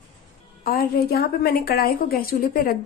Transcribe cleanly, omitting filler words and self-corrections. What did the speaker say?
और यहाँ पे मैंने कढ़ाई को गैस चूल्हे पे रख।